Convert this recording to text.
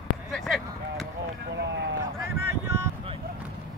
Sì, sì. Bravo Coppola.